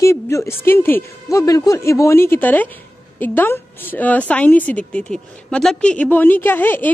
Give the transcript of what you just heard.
जो स्किन थी वो बिल्कुल इबोनी की तरह एकदम शाइनी सी दिखती थी। मतलब कि इबोनी क्या है,